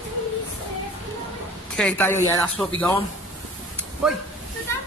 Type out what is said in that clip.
Kirkdale, yeah, that's what we going. Boy.